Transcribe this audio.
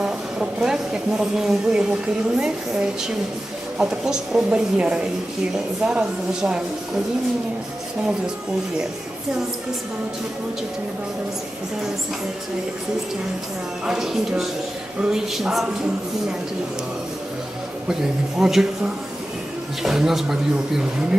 Про проект, як ми розуміємо, ви його керівник, а також про бар'єри, які зараз заважають Україні тісному зв'язку з ЄС. Tell us, please, about your project and about those barriers that exist and that hinder relations between Ukraine and EU. Okay, the project is financed by the European Union.